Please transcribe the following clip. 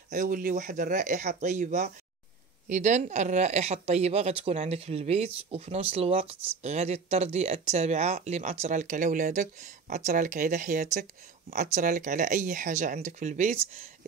غيولي واحد الرائحة طيبة. إذا الرائحة الطيبة غتكون عندك في البيت، وفي نفس الوقت غادي تطردي التابعة اللي مأثره لك على ولادك، مأثره لك على حياتك، مأثره لك على اي حاجة عندك في البيت.